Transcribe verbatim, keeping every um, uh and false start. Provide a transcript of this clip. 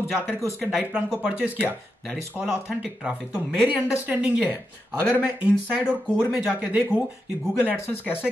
जाकर के उसके डाइट प्लान को परचेज किया, that is called authentic traffic. तो मेरी अंडरस्टैंडिंग ये है, अगर मैं इनसाइड और कोर में जाके देखूं कि गूगल एडसेंस कैसे।